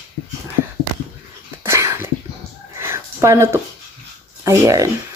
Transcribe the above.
Paano to? Ayan.